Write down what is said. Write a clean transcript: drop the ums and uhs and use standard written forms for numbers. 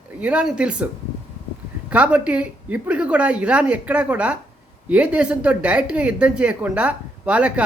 ఇరాన్కి తెలుసు. కాబట్టి ఇప్పటికి కూడా ఇరాన్ ఎక్కడా కూడా ఏ దేశంతో డైరెక్ట్గా యుద్ధం చేయకుండా వాళ్ళ యొక్క